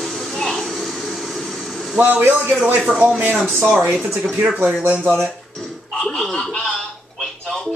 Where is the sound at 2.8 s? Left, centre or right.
Centre.